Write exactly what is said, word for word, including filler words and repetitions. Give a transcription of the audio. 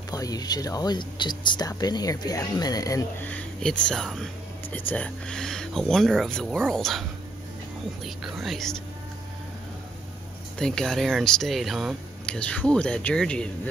You should always just stop in here if you have a minute. And it's um, it's a, a wonder of the world. Holy Christ. Thank God Aaron stayed, huh? Because, whew, that Jersey.